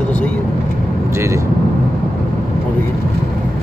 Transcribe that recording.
तो सही है। जी जी। और देखिए।